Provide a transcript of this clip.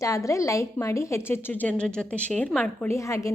ಆದರೆ ಲೈಕ್ ಮಾಡಿ, ಹೆಚ್ಚೆಚ್ಚು ಜನರ ಜೊತೆ ಶೇರ್ ಮಾಡ್ಕೊಳ್ಳಿ. ಹಾಗೆ.